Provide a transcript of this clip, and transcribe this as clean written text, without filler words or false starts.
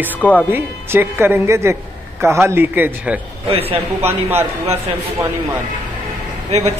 इसको अभी चेक करेंगे जे कहाँ लीकेज है। ओए शैम्पू पानी मार, पूरा शैम्पू पानी मार। ए।